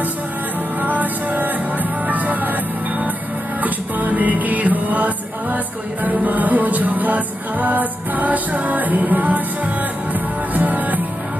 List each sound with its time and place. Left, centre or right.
0.7 s music: right